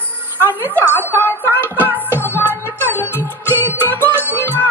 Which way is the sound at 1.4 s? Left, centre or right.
Right.